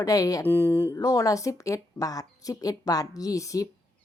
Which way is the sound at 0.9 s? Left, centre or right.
Left.